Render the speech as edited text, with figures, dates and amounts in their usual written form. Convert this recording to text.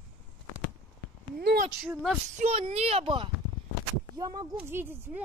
Ночью на все небо я могу видеть.